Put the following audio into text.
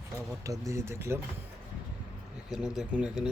পাওয়ারটা দিয়ে দেখলাম। এখানে দেখুন, এখানে।